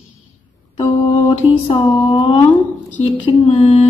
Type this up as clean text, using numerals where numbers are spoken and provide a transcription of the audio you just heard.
ໂຕທີສອງ ຂີດຂຶ້ນມື.